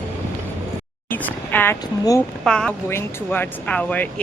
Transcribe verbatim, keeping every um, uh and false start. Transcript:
At Mopa, going towards our.